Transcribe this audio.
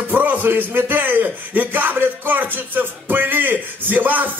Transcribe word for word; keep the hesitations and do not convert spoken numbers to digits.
Прозу из Медеи, и Гамлет корчится в пыли. Зима.